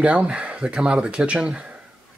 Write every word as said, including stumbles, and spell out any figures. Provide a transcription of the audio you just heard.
Down that come out of the kitchen.